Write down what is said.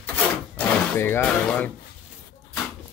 a despegar o algo.